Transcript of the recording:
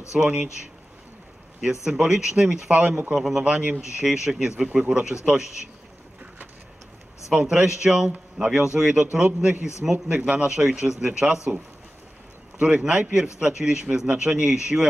Odsłonić, jest symbolicznym i trwałym ukoronowaniem dzisiejszych niezwykłych uroczystości. Swą treścią nawiązuje do trudnych i smutnych dla naszej ojczyzny czasów, w których najpierw straciliśmy znaczenie i siłę.